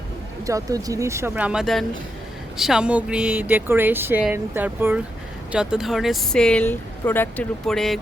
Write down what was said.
যত জিনিস সব রামাদান সামগ্রী, ডেকোরেশন, তারপর যত ধরনের সেল প্রোডাক্টের উপরে।